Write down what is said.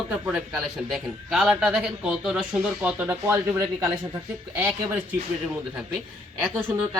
Product collection দেখেন, কালারটা দেখেন কতটা সুন্দর, কতটা কোয়ালিটিফুল একটি কালেকশন থাকছে, একেবারে চিপ রেটের মধ্যে থাকবে। এত সুন্দর।